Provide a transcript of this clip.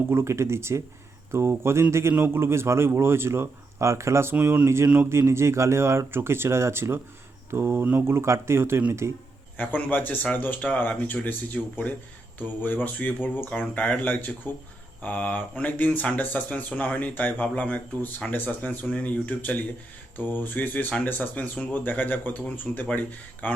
নখগুলো কেটে দিচ্ছে। তো কদিন থেকে নখগুলো বেশ ভালোই বড় হয়েছিল, আর খেলার সময় ওর নিজের নখ দিয়ে নিজেই গালে আর চোখে চেরা যাচ্ছিলো, তো নখগুলো কাটতেই হতো এমনিতেই। এখন বাজছে 10:30 আর আমি চলে এসেছি উপরে। তো এবার শুয়ে পড়বো, কারণ টায়ার্ড লাগছে খুব। আর অনেক দিন সানডে সাসপেন্স শোনা হয়নি, তাই ভাবলাম একটু সানডে সাসপেন্স শুনে নিই ইউটিউব চালিয়ে। তো শুয়ে শুয়ে সানডে সাসপেন্স শুনবো, দেখা যাক কতক্ষণ শুনতে পারি, কারণ।